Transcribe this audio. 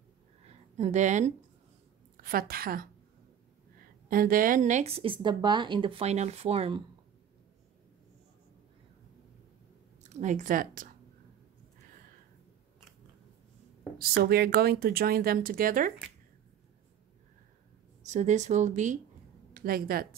And then fatha. And then next is the ba in the final form. Like that. So we are going to join them together. So this will be like that.